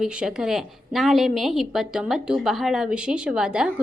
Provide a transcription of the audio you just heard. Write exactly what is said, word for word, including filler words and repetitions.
ವೀಕ್ಷಕರೇ, ನಾಳೆ ಮೇ ಇಪ್ಪತ್ತೊಂಬತ್ತು ಬಹಳ ವಿಶೇಷವಾದ.